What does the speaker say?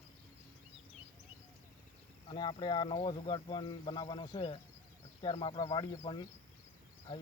અને આપણે આ નવો જુગાડ પણ બનાવવાનો છે. અત્યારમાં આપણા વાડીએ પણ.